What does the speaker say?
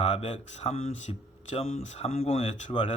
430.30에 출발했.